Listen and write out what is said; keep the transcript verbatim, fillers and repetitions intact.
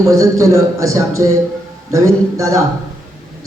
मदत केलं असे आमचे नवीन दादा.